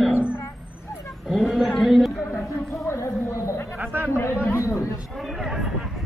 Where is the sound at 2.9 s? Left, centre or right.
Left.